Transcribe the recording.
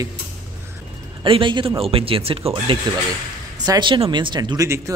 আর এই বাইকে তোমরা open chain set cover দেখতে পাবে। সাইড স্ট্যান্ড ও মেন স্ট্যান্ড দুটোই দেখতে।